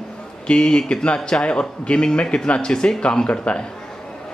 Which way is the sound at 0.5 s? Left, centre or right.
Centre.